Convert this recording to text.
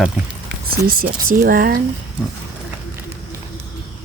ครับนี่ สีเสียบสีหวาน